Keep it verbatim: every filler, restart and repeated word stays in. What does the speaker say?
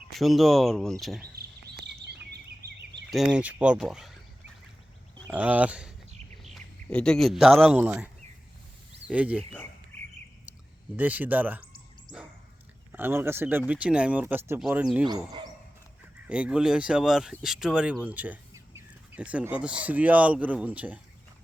সুন্দর বুনছে, ten inch পর পর। আর এটা কি দাঁড়া মনে হয়, এই যে দেশি দাঁড়া। আমার কাছে এটা বিচি নাই, আমি ওর কাছ থেকে পরে নিব। এগুলি হয়েছে আবার স্ট্রবেরি বুনছে, দেখছেন কত সিরিয়াল করে বুনছে।